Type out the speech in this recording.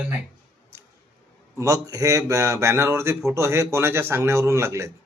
नाही. मग हे बॅनरवरती फोटो हे कोणाच्या सांगण्यावरून लागलेत?